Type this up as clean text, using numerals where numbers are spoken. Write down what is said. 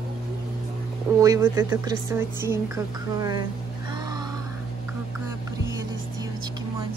Ой, вот эта красотень какая. Какая прелесть, девочки, мальчики.